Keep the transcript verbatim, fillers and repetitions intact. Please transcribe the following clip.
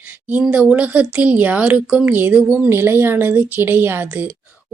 இந்த உலகத்தில் யாருக்கும் எதுவும் நிலையானது கிடையாது.